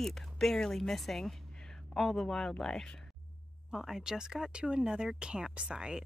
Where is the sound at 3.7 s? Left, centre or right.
Centre.